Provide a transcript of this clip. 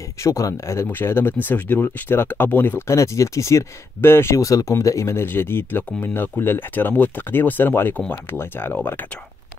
شكرا على المشاهدة، ما تنساوش ديروا الاشتراك abonner في القناة ديال تيسير باش يوصلكم دائما الجديد. لكم منا كل الاحترام والتقدير، والسلام عليكم ورحمة الله تعالى وبركاته.